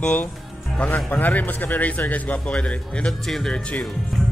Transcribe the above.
Pangari mas Cafe Racer guys, gwapo kay diri. Nindot chill there, chill.